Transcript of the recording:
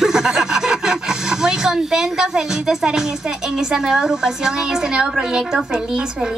Muy contenta, feliz de estar en esta nueva agrupación, en este nuevo proyecto. Feliz, feliz.